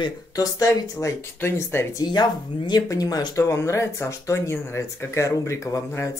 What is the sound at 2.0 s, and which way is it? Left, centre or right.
Speech, left.